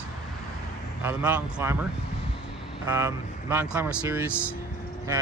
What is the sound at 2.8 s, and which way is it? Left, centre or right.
Speech, centre.